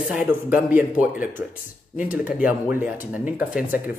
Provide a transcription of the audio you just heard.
Side of Gambian poor electorate. Niŋ ntelu ka diyaamu wolu le ye a tinna, niŋ n ka feŋ sacrifice.